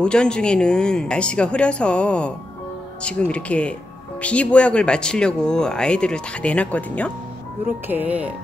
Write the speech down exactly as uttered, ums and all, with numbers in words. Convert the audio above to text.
오전 중에는 날씨가 흐려서 지금 이렇게 비보약을 맞추려고 아이들을 다 내놨거든요. 이렇게.